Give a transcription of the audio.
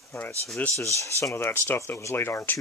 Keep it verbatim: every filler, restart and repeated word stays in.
All right, so this is some of that stuff that was laid on too.